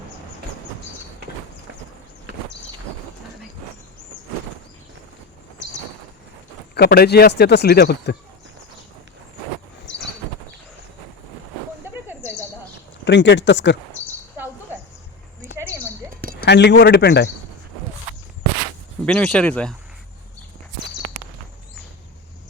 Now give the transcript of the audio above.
कपड्याची असते तसली द्या फक्त. कोणत्या प्रकारचा आहे दादा हा? ट्रिंकेट तस्कर. चावतो काय? विषारी आहे म्हणजे? हँडलिंगवर डिपेंड आहे. बिनविषारीच आहे.